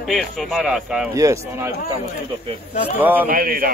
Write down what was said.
500 maraka, evo, Jest. Onaj tamo sudoper. Stvarno.